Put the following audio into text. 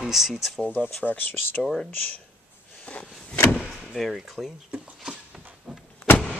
These seats fold up for extra storage. Very clean.